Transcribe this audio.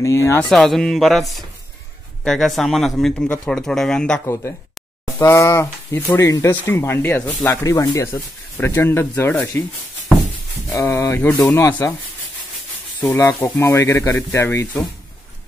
आणि असं अजून बराच काय काय सामान असं मी तुमका थोड्या थोड्या वेळान दाखवतोय. आता ही थोडी इंटरेस्टिंग भांडी असत, लाकडी भांडी असत, प्रचंड जड अशी. ह्यो डोनो असा सोला कोकमा वगैरे करीत त्यावेळीचो.